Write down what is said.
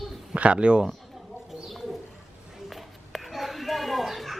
ขาดเร็ว